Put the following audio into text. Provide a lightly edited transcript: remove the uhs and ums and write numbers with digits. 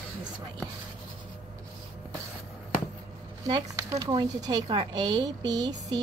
This way. Next, we're going to take our A, B, C